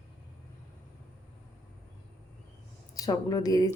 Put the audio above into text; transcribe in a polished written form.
সবগুলো দিয়ে দিচ্ছি।